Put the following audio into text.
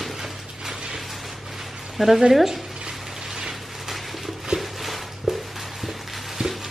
Разорвешь?